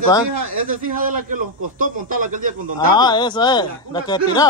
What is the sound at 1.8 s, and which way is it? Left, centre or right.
Speech, right.